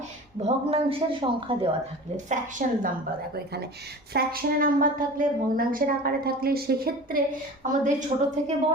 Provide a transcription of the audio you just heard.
ভগ্নাংশের সংখ্যা দেওয়া থাকলে, ফ্র্যাকশন নাম্বার। দেখো এখানে ফ্র্যাকশনের নাম্বার থাকলে, ভগ্নাংশের আকারে থাকলে সেক্ষেত্রে আমাদের ছোট থেকে বড়।